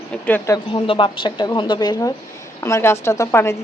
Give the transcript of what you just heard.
একটু একটা গন্ধ, বাপসা একটা গন্ধ বের হয়। আমার গাছটা তো পানি।